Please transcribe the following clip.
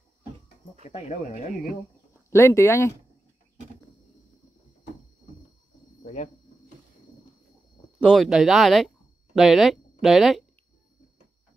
Cái tay ở đâu rồi nó nhìn thấy không? Lên tí anh ơi. Rồi nhá. Rồi, đẩy ra rồi đấy. Đẩy đấy, đẩy đấy.